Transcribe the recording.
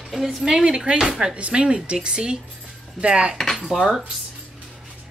And it's mainly the crazy part, it's mainly Dixie that barks.